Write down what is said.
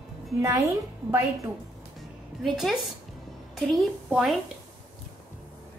9 by 2, which is 3.